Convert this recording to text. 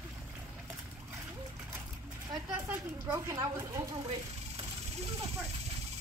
I thought something broke and I was overweight. You can go first.